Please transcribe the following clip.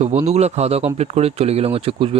তো বন্ধুগুলো খাওয়া দাওয়া কমপ্লিট করে চলে গেলাম হচ্ছে কুচবিহার।